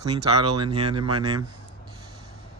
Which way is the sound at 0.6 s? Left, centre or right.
Centre.